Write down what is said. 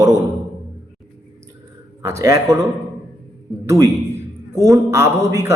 আচ্ছা, এক হলো। দুই, কোন আবহবিকার?